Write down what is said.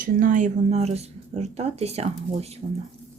Починає вона розвертатися, а ось вона.